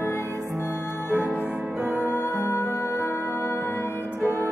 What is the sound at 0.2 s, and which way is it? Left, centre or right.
Music, right.